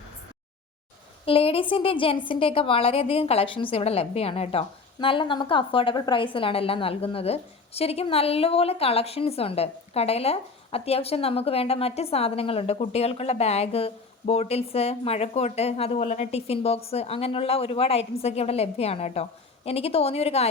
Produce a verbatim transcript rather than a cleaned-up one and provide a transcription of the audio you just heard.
ലേഡീസിന്റെയും ജെൻസിന്റെയൊക്കെ വളരെയധികം കളക്ഷൻസ് ഇവിടെ ലഭ്യമാണ് കേട്ടോ. നല്ല നമുക്ക് അഫോർഡബിൾ പ്രൈസിലാണ് എല്ലാം നൽകുന്നത്. ശരിക്കും നല്ലപോലെ കളക്ഷൻസ് ഉണ്ട് കടയിൽ. അത്യാവശ്യം നമുക്ക് വേണ്ട മറ്റ് സാധനങ്ങളുണ്ട്. കുട്ടികൾക്കുള്ള ബാഗ്, ബോട്ടിൽസ്, മഴക്കോട്ട്, അതുപോലെ തന്നെ ടിഫിൻ ബോക്സ്, അങ്ങനെയുള്ള ഒരുപാട് ഐറ്റംസൊക്കെ ഇവിടെ ലഭ്യമാണ് കേട്ടോ. എനിക്ക് തോന്നിയൊരു കാര്യം.